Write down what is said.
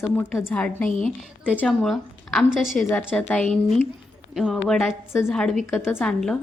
मोठं झाड नाही आहे, त्याच्यामुळं आमच्या शेजारच्या ताईंनी वडाचं झाड विकतच आणलं.